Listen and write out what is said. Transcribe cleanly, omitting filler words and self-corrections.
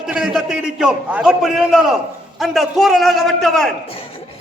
சத்தை இடிக்கும். அப்படி இருந்தாலும் அந்த சூரனாகப்பட்டவன்.